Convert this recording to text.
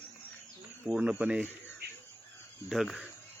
पूर्णपणे ढग.